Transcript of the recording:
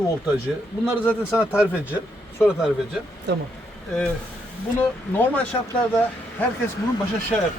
Voltajı. Bunları zaten sana tarif edeceğim. Sonra tarif edeceğim. Tamam. Bunu normal şartlarda herkes bunu baş aşağı yapıyor.